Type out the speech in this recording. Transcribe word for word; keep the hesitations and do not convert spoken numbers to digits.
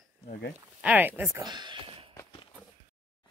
Okay. All right, let's go.